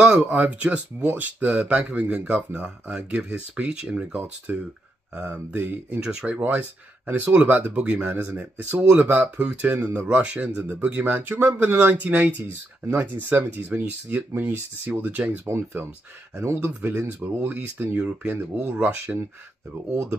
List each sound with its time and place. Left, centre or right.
0.0 s speech: centre
4.5 s speech: right
5.6 s speech: right
5.9 s speech: centre
7.3 s speech: right
15.5 s speech: right